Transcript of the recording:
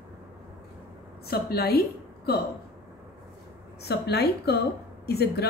Supply curve. Supply curve is a graph.